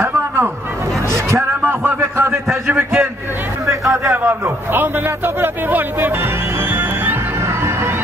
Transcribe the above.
Hevalno, ji kerema xwe vê qadê tejî bikin, vê qadê hevalno. Ew mileta bira bêvalî bê.